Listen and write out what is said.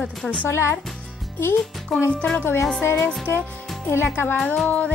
Protector solar. Y con esto lo que voy a hacer es que el acabado.